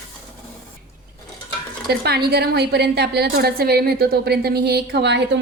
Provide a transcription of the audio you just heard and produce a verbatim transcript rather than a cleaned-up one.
तर पाणी गरम होईपर्यंत आपल्याला थोडासा वेळ मिळतो, तोपर्यंत मी हे खवा आहे तो.